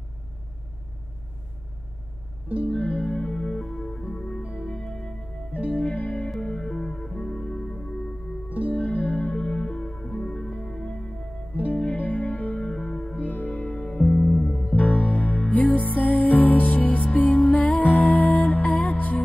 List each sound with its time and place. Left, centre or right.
2.4 s music: right
2.7 s music: left
5.8 s music: left
6.4 s music: left
8.5 s music: right
8.7 s music: left
9.4 s music: left
12.0 s music: left
12.5 s music: centre
13.2 s music: left
13.5 s music: left
14.8 s music: left